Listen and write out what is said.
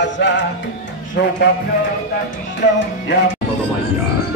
Sou patriota cristão e Da Bahia.